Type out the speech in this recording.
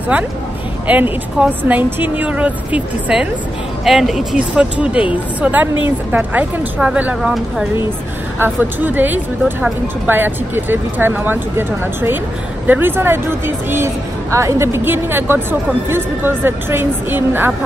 One, and it costs 19 euros 50 cents, and it is for 2 days. So that means that I can travel around Paris for 2 days without having to buy a ticket every time I want to get on a train. The reason I do this is in the beginning I got so confused because the trains in